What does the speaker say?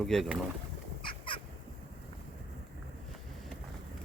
Drugiego, no.